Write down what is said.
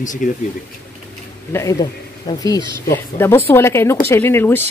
امسكي ده في إيدك. لا إيه ده؟ ده مفيش. تحفة. ده بصوا ولا كأنكم شايلين الوش.